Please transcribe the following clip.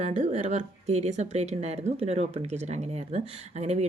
വേറെ work area separate ഉണ്ടായിരുന്നു. പിന്നെ ഒരു ഓപ്പൺ കിച്ചൺ അങ്ങനെയായിരുന്നു. അങ്ങനെ.